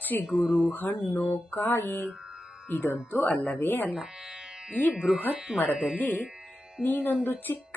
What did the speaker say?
ಚಿಗುರು, ಹಣ್ಣು, ಕಾಯಿ ಇದಂತೂ ಅಲ್ಲವೇ ಅಲ್ಲ. ಈ ಬೃಹತ್ ಮರದಲ್ಲಿ ನೀನೊಂದು ಚಿಕ್ಕ.